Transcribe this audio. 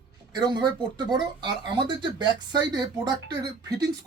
এরকমভাবে পড়তে পারো। আর আমাদের যে ব্যাক সাইডে প্রোডাক্টের ফিটিংস।